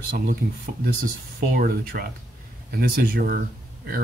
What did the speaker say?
So I'm looking, this is forward of the truck, and this is your